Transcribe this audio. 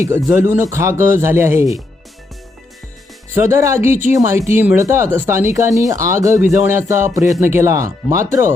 जळून खाक झाले आहे. सदर आगीची माहिती मिळताच स्थानिकांनी आग विझवण्याचा प्रयत्न केला, मात्र.